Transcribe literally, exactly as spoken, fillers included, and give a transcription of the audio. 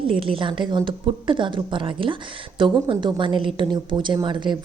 ಇರಲಿಲ್ಲ ಅಂದರೆ ಒಂದು ಪುಟ್ಟದಾದರೂ ಪರವಾಗಿಲ್ಲ, ತೊಗೊಂಬಂದು ಮನೇಲಿಟ್ಟು ನೀವು ಪೂಜೆ ಮಾಡಿದ್ರೆ.